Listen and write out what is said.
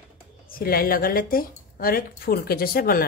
सिलाई लगा लेते हैं और एक फूल के जैसे बना।